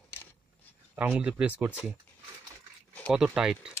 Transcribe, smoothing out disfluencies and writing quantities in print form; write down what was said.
আঙুল দিয়ে প্রেস করছি, কত টাইট।